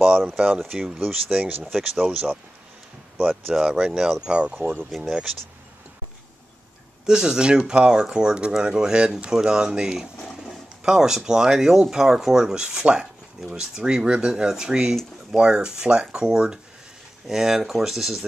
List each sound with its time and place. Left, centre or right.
0.0 s a sound: right
0.7 s speech: centre
1.0 s speech: right
1.6 s speech: centre
3.2 s speech: right
3.8 s speech: centre
4.3 s speech: centre
4.9 s speech: centre
7.1 s speech: centre